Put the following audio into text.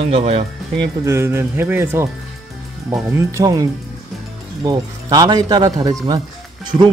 그런가 봐요. 평양푸드는 해외에서 뭐 엄청 뭐 나라에 따라 다르지만 주로.